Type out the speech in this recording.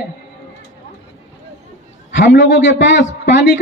हम लोगों के पास पानी।